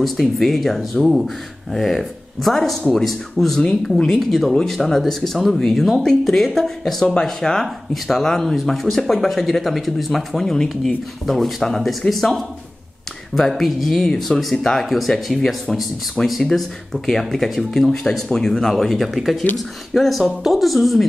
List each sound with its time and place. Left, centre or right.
0.0 s speech: centre
16.2 s speech: centre
16.5 s speech: centre